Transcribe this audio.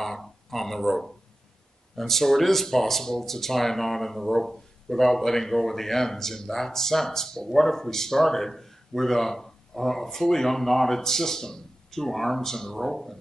Knot on the rope. And so it is possible to tie a knot in the rope without letting go of the ends in that sense. But what if we started with a fully unknotted system, two arms and a rope and